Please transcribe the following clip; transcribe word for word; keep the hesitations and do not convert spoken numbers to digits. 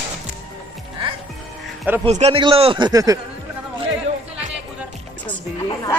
अरे फुसका निकलो।